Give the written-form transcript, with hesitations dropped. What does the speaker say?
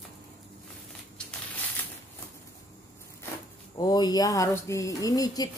Oh iya, harus di ini, Cit.